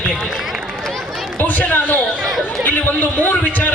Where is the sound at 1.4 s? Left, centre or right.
Left.